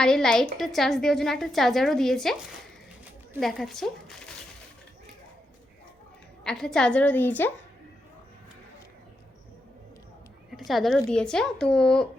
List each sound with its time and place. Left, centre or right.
0.0 s a woman's voice: centre
6.4 s a woman's voice: centre
10.6 s a woman's voice: centre